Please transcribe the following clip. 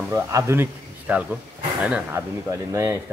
हाम्रो आधुनिक स्टाइलको हैन, आधुनिक अहिले नयाँ।